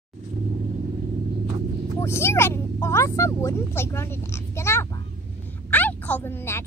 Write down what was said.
We're here at an awesome wooden playground in Escanaba. I call the magic.